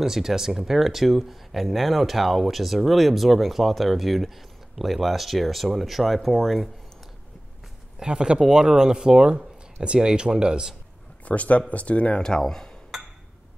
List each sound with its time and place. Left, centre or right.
0.0 s speech: centre
8.0 s speech: centre
11.2 s speech: left
12.2 s speech: centre